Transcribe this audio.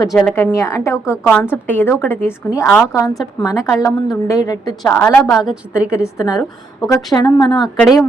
జలకన్య అంటే ఒక కాన్సెప్ట్ ఏదో ఒకటి తీసుకుని ఆ కాన్సెప్ట్ మన కళ్ళ ముందు ఉండేటట్టు చాలా బాగా చిత్రీకరిస్తున్నారు. ఒక క్షణం మనం అక్కడే.